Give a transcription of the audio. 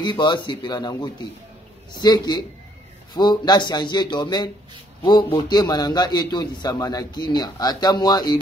Baosepela nango te, seke faut na changer domaine mpo motema na ngai etondisama na kimia ata mwa.